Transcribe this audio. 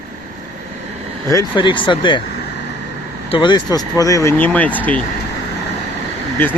Гельферіх Саде. Товариство створили німецький бізнесмен.